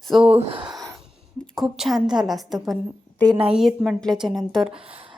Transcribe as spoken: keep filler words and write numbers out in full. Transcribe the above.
So खूप छान झालं असतं, पण ते नाही आहेत म्हटल्याच्या नंतर.